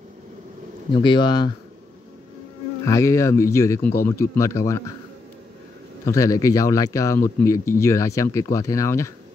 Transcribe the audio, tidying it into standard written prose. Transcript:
Nhưng cái hai cái miếng dừa thì cũng có một chút mật các bạn ạ. Xong sẽ lấy cái dao lách một miếng chính dừa ra xem kết quả thế nào nhé.